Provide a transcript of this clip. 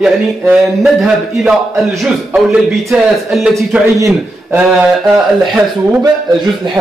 يعني نذهب إلى الجزء أو البتات التي تعين الحاسوب، جزء.